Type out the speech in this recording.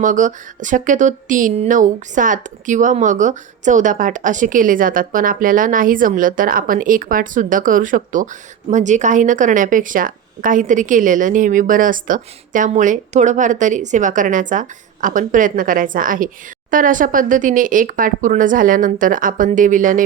मग शक्यतो 3, 9, 7 किंवा मग 14 पाठ असे केले जातात. पण आपल्याला नाही जमलं तर आपण एक पाठसुद्धा करू शकतो. म्हणजे काही न करण्यापेक्षा काहीतरी केलेलं नेहमी बरं असतं. त्यामुळे थोडंफार तरी सेवा करण्याचा आपण प्रयत्न करायचा आहे. तर अशा पद्धतीने एक पाठ पूर्ण झाल्यानंतर आपण देवीला.